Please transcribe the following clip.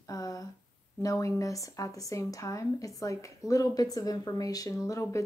knowingness at the same time. It's like little bits of information, little bits.